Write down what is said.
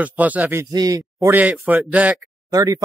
plus FET, 48-foot deck, 35.